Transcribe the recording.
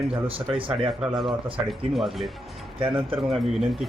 झालो. सकाळी 11:30ला आलो, आता 3:30 वाजलेत. त्यानंतर मग आम्ही विनंती.